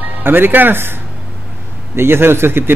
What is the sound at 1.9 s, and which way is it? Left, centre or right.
Speech, right.